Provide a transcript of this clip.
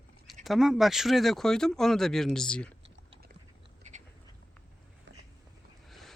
Tamam bak şuraya da koydum. Onu da biriniz yiyin.